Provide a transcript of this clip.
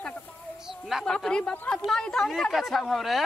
ना। बाप रे बाप, हाथ ना धान। ई कछा भाव रे।